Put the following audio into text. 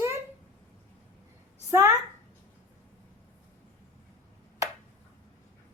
Sen.